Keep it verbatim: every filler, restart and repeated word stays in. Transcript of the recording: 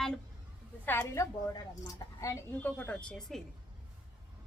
And శారీలో border అనమాట. And ఇంకొకటి వచ్చేసి ఇది.